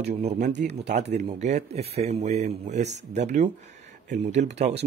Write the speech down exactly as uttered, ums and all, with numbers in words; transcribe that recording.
راديو نورماندي متعدد الموجات FM و AM و S W. الموديل بتاعه اسمه.